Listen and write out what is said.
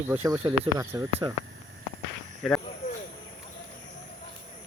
বসে বসে লিচু খাচ্ছে, বুঝছো? এরা।